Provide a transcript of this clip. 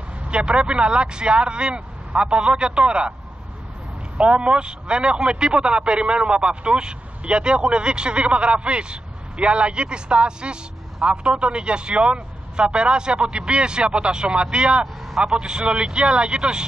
Και πρέπει να αλλάξει άρδην από εδώ και τώρα. Όμως δεν έχουμε τίποτα να περιμένουμε από αυτούς, γιατί έχουν δείξει δείγμα γραφής. Η αλλαγή της τάσης αυτών των ηγεσιών θα περάσει από την πίεση από τα σωματεία, από τη συνολική αλλαγή των